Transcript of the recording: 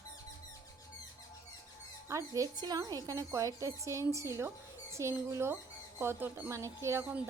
আর দেখছিলাম এখানে কয়েকটা চেন ছিল, চেনগুলো কতটা মানে কীরকম।